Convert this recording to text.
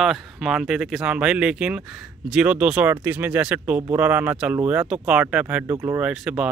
मानते थे किसान भाई, लेकिन 0238 में जैसे टॉप बोरर आना चालू हुआ तो कार्टैप हाइड्रोक्लोराइड से